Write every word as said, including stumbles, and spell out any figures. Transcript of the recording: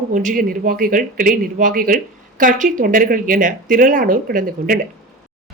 ஒன்றிய நிர்வாகிகள், கிளை நிர்வாகிகள், கட்சி தொண்டர்கள் என திரளானோர் கலந்து கொண்டனர்.